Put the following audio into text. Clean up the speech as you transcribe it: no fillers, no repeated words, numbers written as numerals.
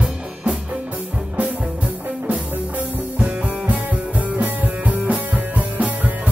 (no speech)